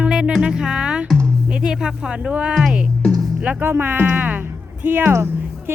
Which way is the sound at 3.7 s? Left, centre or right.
Right.